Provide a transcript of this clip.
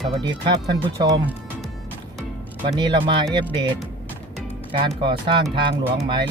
สวัสดีครับท่านผู้ชม วันนี้เรามาอัปเดต การก่อสร้างทางหลวงหมาย